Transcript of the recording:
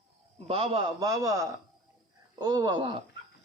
বাবা বাবা, ও বাবা।